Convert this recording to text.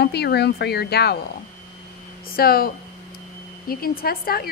Won't be room for your dowel. So you can test out your